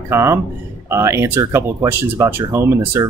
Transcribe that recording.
Answer a couple of questions about your home in the survey.